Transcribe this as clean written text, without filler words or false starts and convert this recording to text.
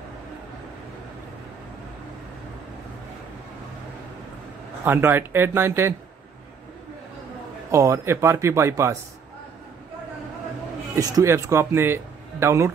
Android 8, 9, 10 और FRP bypass, इस to apps को आपने डाउनलोड।